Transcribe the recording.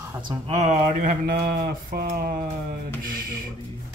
That's some, oh, I don't even have enough. Fudge.